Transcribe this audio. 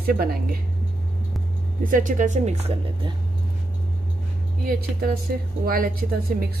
से बनाएंगे। इसे अच्छी तरह से मिक्स कर लेते हैं। ये अच्छी तरह से ऑयल अच्छी तरह से मिक्स।